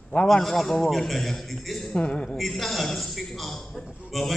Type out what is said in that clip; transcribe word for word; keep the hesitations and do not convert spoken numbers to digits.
Lawan Maka kalau Prabowo. Punya daya kritis, kita harus speak out bahwa.